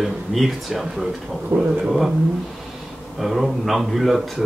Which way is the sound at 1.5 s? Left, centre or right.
Right.